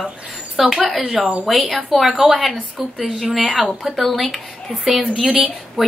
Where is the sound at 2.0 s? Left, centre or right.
Right.